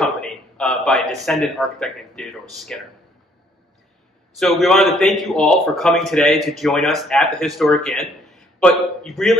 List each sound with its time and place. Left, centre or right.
0.0 s a sound: centre
1.2 s a man's voice: centre
4.4 s a man's voice: centre